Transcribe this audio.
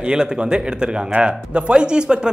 ஏலத்துக்கு வந்து எடுத்திருக்காங்க. இந்த 5G spectrum.